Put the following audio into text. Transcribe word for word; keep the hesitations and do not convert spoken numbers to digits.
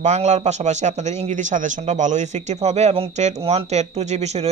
বাংলার পাশাপাশি আপনাদের ইংরেজি সাজেশনটা ভালো ইফেক্টিভ হবে এবং TET one TET two যে বিষয়।